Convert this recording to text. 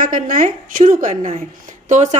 करना है, शुरू करना है। तो।